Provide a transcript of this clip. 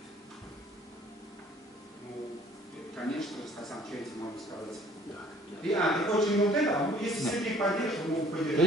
Ну, конечно, Стасян, что я тебе могу сказать. Ты хочешь именно вот это? Ну, если Сергей поддержит, он мог поддержать.